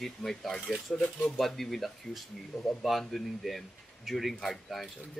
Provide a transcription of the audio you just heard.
Hit my target so that nobody will accuse me of abandoning them during hard times.